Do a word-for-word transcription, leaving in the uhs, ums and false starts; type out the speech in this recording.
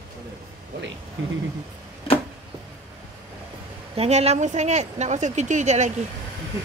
Boleh. Jangan lama sangat, nak masuk kerja sekejap lagi.